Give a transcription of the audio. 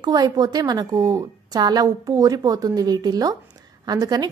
ఎక్కువైపోతే మనకు చాలా ఉప్పు ఊరిపోతుంది వీటిల్లో, అందుకని.